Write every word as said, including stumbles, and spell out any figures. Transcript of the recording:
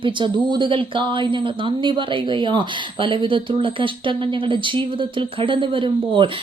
ദൂതുകൾക്കായി ഞങ്ങൾ നന്ദി പറയുകയാ. പലവിധത്തിലുള്ള കഷ്ടങ്ങൾ ഞങ്ങളുടെ ജീവിതത്തിൽ കടന്നു വരുമ്പോൾ.